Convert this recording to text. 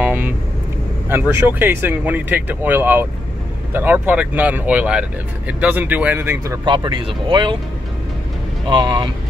And we're showcasing when you take the oil out that our product is not an oil additive. It doesn't do anything to the properties of oil.